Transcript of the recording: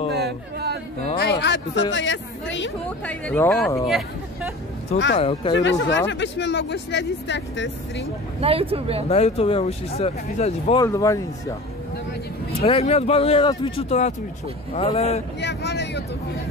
No, Ej, a co to jest stream? Tutaj delikatnie. No. Tutaj, okej, Przepraszam, a róża. żebyśmy mogły śledzić, tak to jest stream. Na YouTubie. Na YouTubie musisz sobie wpisać Wolt Vanicja. A jak mnie odbanuje na Twitchu, to na Twitchu, ale... Ja wolę YouTube.